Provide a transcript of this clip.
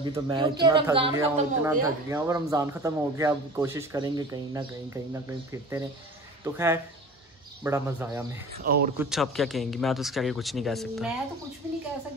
अभी तो मैं इतना थक गया हूँ, इतना थक गया हूँ, और रमज़ान ख़त्म हो गया, अब कोशिश करेंगे कहीं ना कहीं, कहीं ना कहीं फिरते रहें। तो खैर बड़ा मज़ा आया मैं। और कुछ आप क्या कहेंगी? मैं तो उसके आगे कुछ नहीं कह सकता। मैं तो कुछ भी नहीं कह सकती।